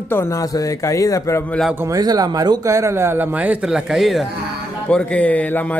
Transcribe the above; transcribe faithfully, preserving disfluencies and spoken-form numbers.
Montonazo de caídas, pero la, como dice la Maruca era la, la maestra de las caídas. Porque la Maruca.